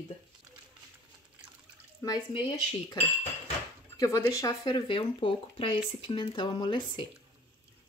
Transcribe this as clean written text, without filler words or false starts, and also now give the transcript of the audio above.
Mais meia xícara, porque eu vou deixar ferver um pouco para esse pimentão amolecer.